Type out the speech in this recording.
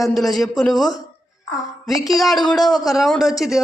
అందులో చెప్పు నువ్వు. విక్కీగాడు కూడా ఒక రౌండ్ వచ్చి.